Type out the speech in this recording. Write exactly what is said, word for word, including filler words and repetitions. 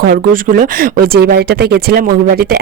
খরগোশগুলো ওই যেই বাড়িটাতে গেছিলাম ওই বাড়িতে।